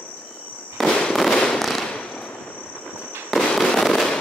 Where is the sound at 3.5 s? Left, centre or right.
Centre.